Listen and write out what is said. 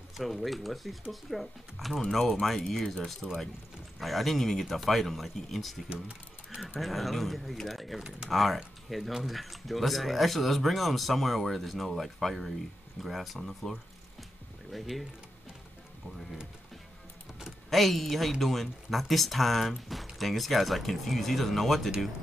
So wait, what's he supposed to drop? I don't know. My ears are still like I didn't even get to fight him. Like, he insta-killed me. I know, I don't get how you die everything. All right. Yeah, don't die. Don't die. Let's bring him somewhere where there's no fiery grass on the floor. Like right here. Over here. Hey, how you doing? Not this time. Dang, this guy's confused. He doesn't know what to do.